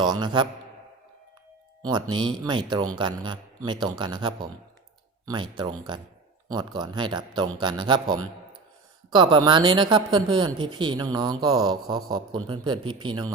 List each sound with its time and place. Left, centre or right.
0.0 s speech: centre
1.9 s speech: centre